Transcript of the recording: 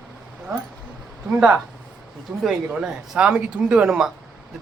ஆ? துண்டா? நீ துண்டு வாங்கிக்கிறோன்னே. சாமிக்கு துண்டு வேணுமா? இந்த.